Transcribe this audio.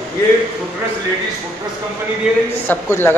ये footrest, ladies footrest company दे रही है, सब कुछ लगा।